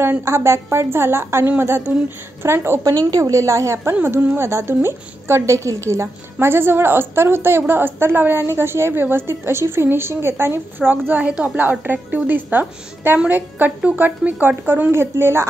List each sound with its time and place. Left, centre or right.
0.0 s a woman's voice: right
2.8 s a woman's voice: right